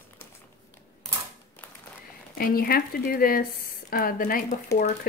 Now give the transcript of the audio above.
And you have to do this the night before.